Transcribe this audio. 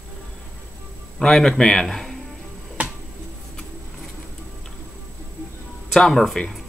Ryan McMahon. Tom Murphy.